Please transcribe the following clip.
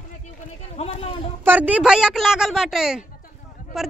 प्रदीप भैया के लागल बाटे।